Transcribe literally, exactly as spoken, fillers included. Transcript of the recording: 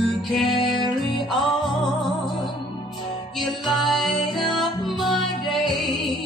Carry on, you light up my day.